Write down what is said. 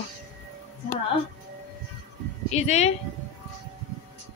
자, 이제.